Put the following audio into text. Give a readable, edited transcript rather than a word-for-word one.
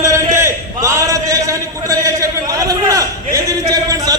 అంటే భారతదేశాన్ని కుట్ర చేసేటువంటి వాళ్ళని కూడా ఎదిరించేటువంటి.